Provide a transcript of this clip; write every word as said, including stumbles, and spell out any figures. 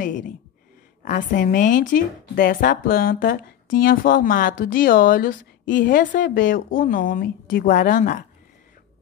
A semente dessa planta tinha formato de olhos e recebeu o nome de guaraná.